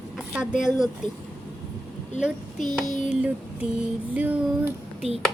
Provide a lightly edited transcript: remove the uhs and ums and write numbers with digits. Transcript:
একটা দে লতি লতি লতি লতি।